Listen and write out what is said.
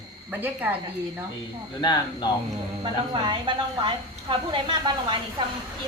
บรรยากาศดีเนาะ ดีอยู่หน้าหนอง บ้านน้องไว้บ้านน้องไว้ค่ะผู้ใดมาบ้านน้องไว้นี่ซ้ำพี่